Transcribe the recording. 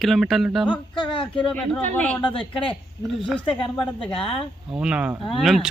కిలోమీటర్లు ఉంటుందా? ఒక్క కిలోమీటర్ కూడా ఉండదు, ఇక్కడే నువ్వు చూస్తే కనబడద్దుగా. అవునా? మేము.